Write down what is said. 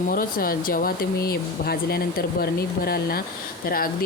समोरच जेव्हा तुम्ही भाजल्यानंतर बरणीत भराल ना, तर अगदी.